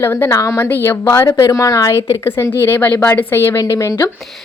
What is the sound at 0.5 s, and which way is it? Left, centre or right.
Speech, left.